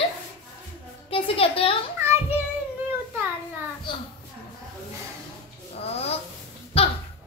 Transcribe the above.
कैसे कहते हैं हम? आज नहीं उतारना।